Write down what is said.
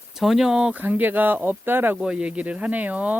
전혀 관계가 없다라고 얘기를 하네요.